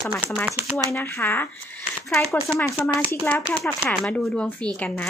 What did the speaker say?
สมัครสมาชิกด้วยนะคะ ใครกดสมัครสมาชิกแล้วแคปหลักฐานมาดูดวงฟรีกันนะ